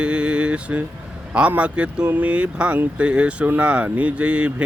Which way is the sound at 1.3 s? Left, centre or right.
Centre.